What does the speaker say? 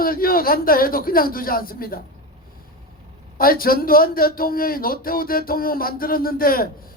이어간다 해도 그냥 두지 않습니다. 아니, 전두환 대통령이 노태우 대통령 만들었는데.